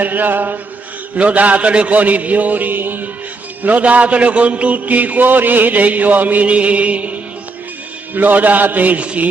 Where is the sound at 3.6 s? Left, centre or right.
Right.